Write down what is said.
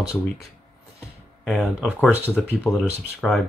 Once a week. And of course, to the people that are subscribed.